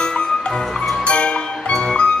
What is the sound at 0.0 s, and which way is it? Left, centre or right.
Music, centre.